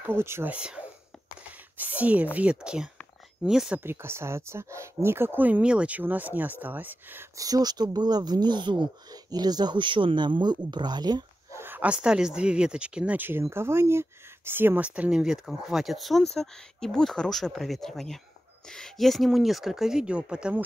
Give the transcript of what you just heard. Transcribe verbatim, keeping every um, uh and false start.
Получилось. Все ветки не соприкасаются, никакой мелочи у нас не осталось. Все, что было внизу или загущенное, мы убрали. Остались две веточки на черенкование. Всем остальным веткам хватит солнца и будет хорошее проветривание. Я сниму несколько видео, потому